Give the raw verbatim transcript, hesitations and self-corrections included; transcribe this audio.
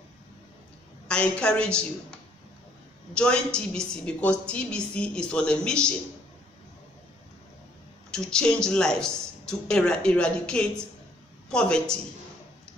I encourage you, join T B C because T B C is on a mission to change lives, to era- eradicate poverty.